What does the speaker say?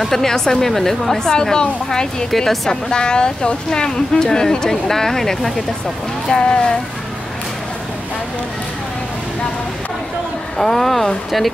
អាទិត្យនេះអត់សូវមានមនុស្សបង។ អត់សូវបង ប្រហែលជា គេទៅស្រុក ដើរចូលឆ្នាំ។ ចា ចេញដើរហើយ អ្នកខ្លះគេទៅស្រុក។ ចា ដើរចូល អូ ចានេះ។